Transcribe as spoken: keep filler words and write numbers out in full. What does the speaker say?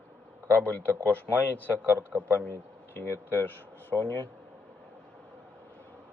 Кабель також мається, картка пам'яті теж Sony.